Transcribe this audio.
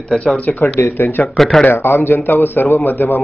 त्याच्यावरचे खड्डे, त्यांच्या कठाड्या आम जनता व सर्व माध्यमांमध्ये.